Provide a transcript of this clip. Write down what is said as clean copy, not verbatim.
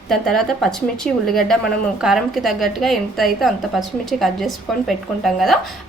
దాని తర్వాత పచ్చిమిర్చి, ఉల్లిగడ్డ మనము కారంకి తగ్గట్టుగా ఎంత అయితే అంత పచ్చిమిర్చి కట్ చేసుకొని పెట్టుకుంటాం కదా.